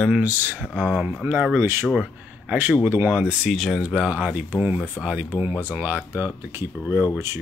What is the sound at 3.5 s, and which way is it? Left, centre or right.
Speech, centre.